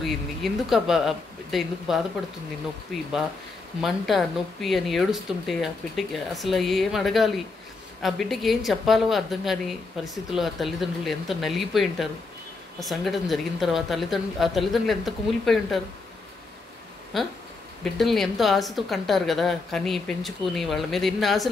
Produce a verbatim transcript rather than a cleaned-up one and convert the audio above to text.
ఎందుకు ఆ బా బిడ్డ ఎందుకు బాధపడుతుంది, నొప్పి బా మంట నొప్పి అని ఏడుస్తుంటే ఆ బిడ్డకి అసలు ఏం అడగాలి, ఆ బిడ్డకి ఏం చెప్పాలో అర్థం కాని పరిస్థితుల్లో ఆ తల్లిదండ్రులు ఎంత నలిగిపోయి ఉంటారు. ఆ సంఘటన జరిగిన తర్వాత తల్లిదండ్రులు ఆ తల్లిదండ్రులు ఎంత కుమిలిపోయి ఉంటారు. బిడ్డల్ని ఎంతో ఆశతో కంటారు కదా, కని పెంచుకుని వాళ్ళ మీద ఎన్ని ఆశలు.